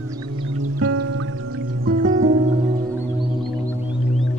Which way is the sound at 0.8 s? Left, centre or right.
Right.